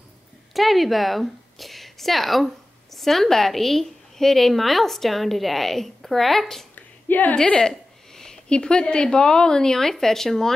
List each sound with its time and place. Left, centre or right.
0.5 s a woman's voice: centre
6.7 s a sound: left
8.5 s speech: left